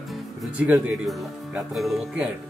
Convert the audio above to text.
രുചികൾ തേടിയുള്ള യാത്രകളുമൊക്കെ ആയിട്ട്.